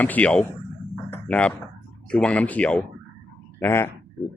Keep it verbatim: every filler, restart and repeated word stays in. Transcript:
ำเขียว นะครับ คือวังน้ำเขียว นะฮะ